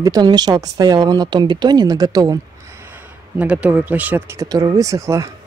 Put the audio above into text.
Бетономешалка стояла вон на том бетоне, на готовой площадке, которая высохла.